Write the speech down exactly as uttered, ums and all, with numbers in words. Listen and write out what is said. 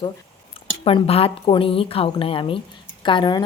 पण भात कोणीही खाऊक नाही आम्ही, कारण.